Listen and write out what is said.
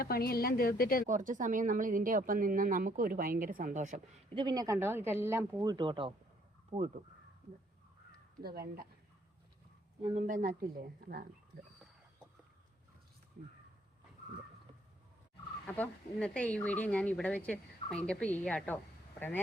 പണിയെല്ലാം തീർത്തിട്ട് കുറച്ച് സമയം നമ്മൾ ഇതിന്റെ ഒപ്പം നിന്ന് നമുക്കും ഒരു ഭയങ്കര സന്തോഷം. ഇത് പിന്നെ കണ്ടോ, ഇതെല്ലാം പൂവിട്ടു കേട്ടോ, പൂവിട്ടു. ഇത് വേണ്ട, ഞാൻ മുമ്പേ നട്ടില്ലേ, അതാണ് ഇത്. അപ്പം ഇന്നത്തെ ഈ വീഡിയോ ഞാൻ ഇവിടെ വെച്ച് വൈൻഡപ്പ് ചെയ്യാം കേട്ടോ. കുറേ.